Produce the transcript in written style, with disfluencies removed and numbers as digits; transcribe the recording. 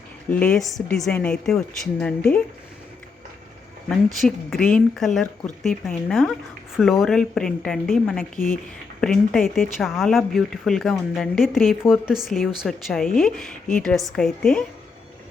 Lay's design అయితే వచ్చిందండి. మంచి గ్రీన్ కలర్ కుర్తీ పైన ఫ్లోరల్ ప్రింట్ అండి. మనకి ప్రింట్ అయితే చాలా బ్యూటిఫుల్గా ఉందండి. 3/4 స్లీవ్స్ వచ్చాయి ఈ డ్రెస్కి అయితే.